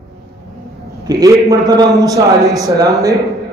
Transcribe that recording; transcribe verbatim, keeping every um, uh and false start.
कि एक मर्तबा मूसा अलैहिस्सलाम ने।